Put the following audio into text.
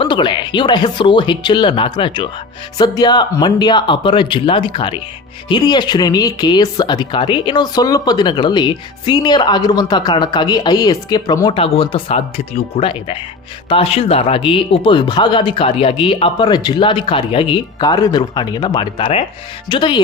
ಬಂಧುಗಳೇ, ಇವರ ಹೆಸರು HL Nagaraju. ಸದ್ಯ ಮಂಡ್ಯ ಅಪರ ಜಿಲ್ಲಾಧಿಕಾರಿ, ಹಿರಿಯ ಶ್ರೇಣಿ ಕೆಎಸ್ ಅಧಿಕಾರಿ. ಇನ್ನು ಸ್ವಲ್ಪ ದಿನಗಳಲ್ಲಿ ಸೀನಿಯರ್ ಆಗಿರುವಂತಹ ಕಾರಣಕ್ಕಾಗಿ ಐಎಎಸ್ಗೆ ಪ್ರಮೋಟ್ ಆಗುವಂತ ಸಾಧ್ಯತೆಯೂ ಕೂಡ ಇದೆ. ತಹಶೀಲ್ದಾರ್ ಆಗಿ, ಉಪವಿಭಾಗಾಧಿಕಾರಿಯಾಗಿ, ಅಪರ ಜಿಲ್ಲಾಧಿಕಾರಿಯಾಗಿ ಕಾರ್ಯನಿರ್ವಹಣೆಯನ್ನ ಮಾಡಿದ್ದಾರೆ. ಜೊತೆಗೆ.